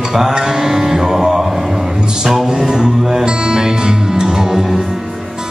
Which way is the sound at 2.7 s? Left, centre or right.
Right.